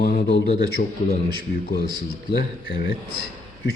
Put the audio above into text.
Anadolu'da da çok kullanılmış büyük olasılıkla. Evet.